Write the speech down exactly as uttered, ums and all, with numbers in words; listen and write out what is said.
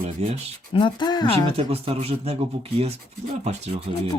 Wiesz? No tak. Musimy tego starożytnego, póki jest, podrapać trochę, wiesz.